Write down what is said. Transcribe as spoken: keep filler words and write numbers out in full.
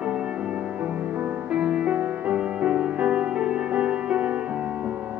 (no speech)